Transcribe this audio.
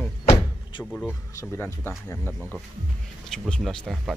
79 juta yang minat monggo. 79 setengah.